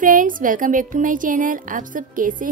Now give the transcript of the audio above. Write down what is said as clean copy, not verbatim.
Friends, welcome back to my channel. आप सब कैसे